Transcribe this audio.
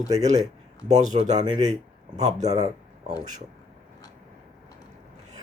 গেলে বজ্রযানেরই ভাবধারার অংশ।